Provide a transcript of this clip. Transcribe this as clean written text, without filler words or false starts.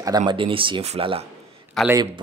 Adamaden ni sen fila la, Ala ye.